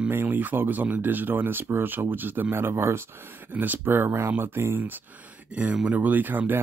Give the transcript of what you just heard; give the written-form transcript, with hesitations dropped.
Mainly focus on the digital and the spiritual, which is the metaverse and the spirit realm of things. And when it really come down